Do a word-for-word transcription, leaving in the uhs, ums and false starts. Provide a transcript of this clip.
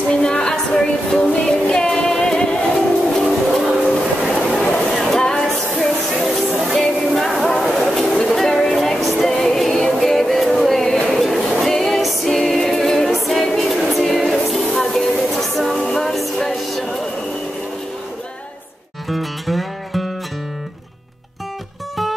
Me now, I swear you'd fool me again. Last Christmas I gave you my heart, but the very next day you gave it away. This year, to save me from tears, I gave it to someone special. Last